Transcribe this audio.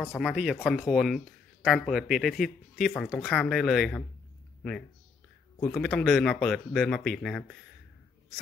สามารถที่จะ control การเปิดปิดได้ที่ฝั่งตรงข้ามได้เลยครับ เนี่ย คุณก็ไม่ต้องเดินมาเปิดเดินมาปิดนะครับ